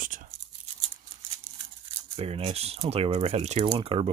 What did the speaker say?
Very nice. I don't think I've ever had a tier 1 card before.